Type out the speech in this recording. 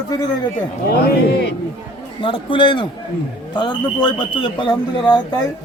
നൽകട്ടെ. നടക്കൂലേന്നു തളർന്നു പോയി പറ്റില്ല. അൽഹംദുലില്ലാഹ് റാഹത്തായി.